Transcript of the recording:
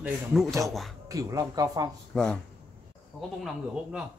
Đây là nụ thảo quả. Cửu Long Cao Phong. Vâng. Nó có bông nào ngửa bông đâu.